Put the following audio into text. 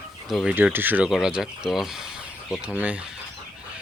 তো ভিডিওটি শুরু করা যাক। তো প্রথমে